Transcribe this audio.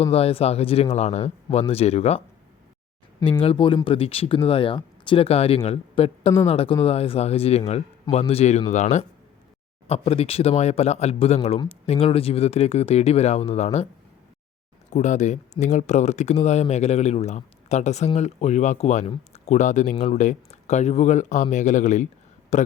സാഹചര്യങ്ങളാണ് വന്നു ചേരുക. നിങ്ങൾ പോലും പ്രതീക്ഷിക്കുന്നതായ ചില കാര്യങ്ങൾ പെട്ടെന്ന് നടക്കുന്നതായ സാഹചര്യങ്ങൾ വന്നു ചേരുന്നതാണ്. അപ്രതീക്ഷിതമായ പല അത്ഭുതങ്ങളും നിങ്ങളുടെ ജീവിതത്തിലേക്ക് തേടി വരാവുന്നതാണ്. കൂടാതെ നിങ്ങൾ പ്രവർത്തിക്കുന്നതായ മേഖലകളിലുള്ള തടസ്സങ്ങൾ ഒഴിവാക്കുവാനും കൂടാതെ നിങ്ങളുടെ കഴിവുകൾ ആ മേഖലകളിൽ.